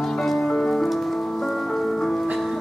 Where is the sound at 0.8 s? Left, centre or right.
Centre.